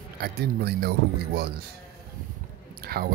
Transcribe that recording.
I didn't really know who he was.